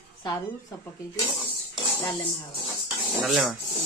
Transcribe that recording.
ସାରୁ ସବୁ ପକେଇକି ଡାଲେମା ହବ। ଡାଲେମା।